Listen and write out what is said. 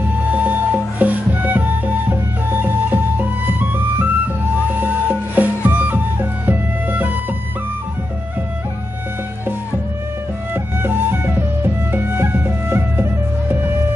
(no speech)